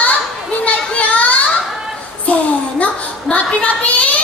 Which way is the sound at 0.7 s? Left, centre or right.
Left.